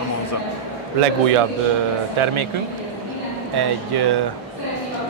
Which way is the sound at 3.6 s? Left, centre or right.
Right.